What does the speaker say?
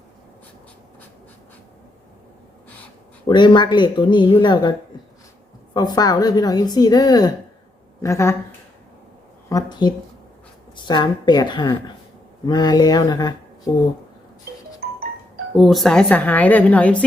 ผู้ใดมักเลขตัวนี้อยู่แล้วก็ฟ้าวๆเด้อพี่น้อง FC เด้อนะคะ ฮอตฮิต 385 มาแล้วนะคะ ปู่สายสหายเด้อพี่น้อง FC